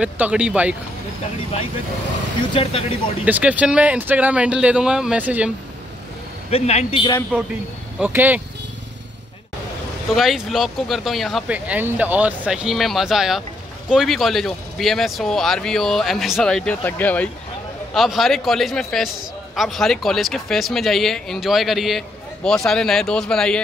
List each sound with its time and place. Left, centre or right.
0.0 s a man's voice: centre
2.5 s a man's voice: left
3.3 s a man's voice: centre
6.5 s a man's voice: left
8.0 s speech: centre
10.1 s a man's voice: centre